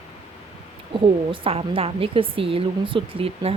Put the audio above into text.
โอ้โหสามดาบนี่คือสีรุ้งสุดฤทธิ์นะคะ